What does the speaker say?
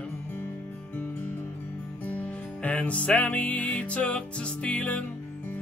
And Sammy took to stealing.